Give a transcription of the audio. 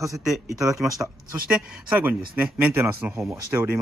させていただきました。そして最後にですね、メンテナンスの方もしております。